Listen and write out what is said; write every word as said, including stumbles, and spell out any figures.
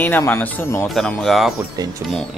మనస్సు నూతనముగా పుట్టించుము.